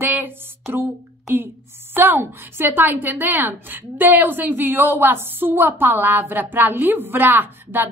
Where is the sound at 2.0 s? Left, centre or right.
Right.